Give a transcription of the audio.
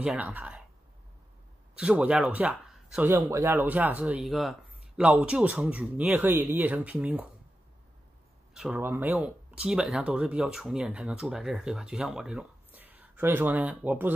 献两台。这是我家楼下。首先，我家楼下是一个老旧城区，你也可以理解成贫民窟。说实话，没有，基本上都是比较穷的人才能住在这儿，对吧？就像我这种。所以说呢，我不知。